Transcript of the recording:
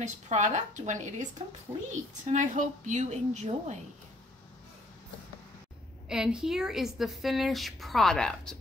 Finished product when it is complete, and I hope you enjoy. And here is the finished product.